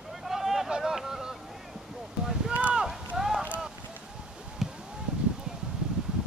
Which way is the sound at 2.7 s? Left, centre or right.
Centre.